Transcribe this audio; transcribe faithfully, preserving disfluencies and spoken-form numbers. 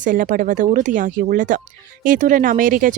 செல்லப்படுவது உறுதியாகியுள்ளது. இத்துடன் அமெரிக்க.